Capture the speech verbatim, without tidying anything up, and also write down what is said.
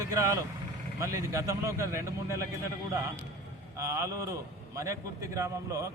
విగ్రహాలు మళ్ళీ ఇది గతంలో ఒక రెండు మూడు నెలల కిందట కూడా ఆలూరు మనేకుర్తి గ్రామంలో.